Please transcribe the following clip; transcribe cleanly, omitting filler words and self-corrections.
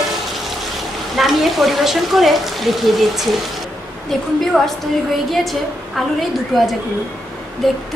নামিয়ে পরিবেশন করে দেখিয়ে দিচ্ছি। দেখুন ভিউয়ার্স, তৈরি হয়ে গিয়েছে আলুর এই দুটো আজাগুলো। দেখতে।